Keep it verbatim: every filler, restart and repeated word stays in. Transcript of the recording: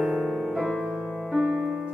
(no speech)